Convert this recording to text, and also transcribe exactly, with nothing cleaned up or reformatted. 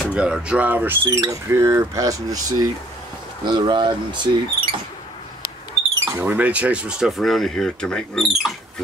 We got our driver's seat up here, passenger seat, another riding seat. Now we may change some stuff around in here to make room for